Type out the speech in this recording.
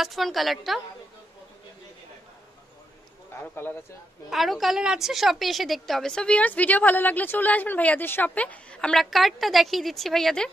Last one কালারটা। আরো colour আছে, আরো কালার আছে, শপে এসে দেখতে হবে। So viewers, video ভালো লাগলে চলে আসবেন ভাইয়াদের শপে। আমরা কার্ডটা দেখিয়ে দিচ্ছি ভাইয়াদের।